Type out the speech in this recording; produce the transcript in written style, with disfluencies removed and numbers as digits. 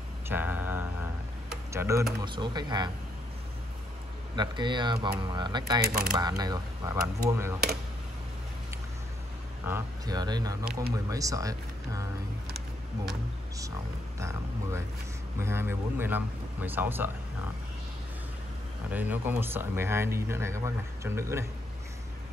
Trả đơn một số khách hàng đặt cái vòng lách tay, vòng bản này rồi và bản vuông này rồi. Đó, thì ở đây là nó có mười mấy sợi, 2, 4, 6, 8, 10, 12, 14, 15, 16 sợi. Đó. Ở đây nó có một sợi 12 đi nữa này các bác này, cho nữ này.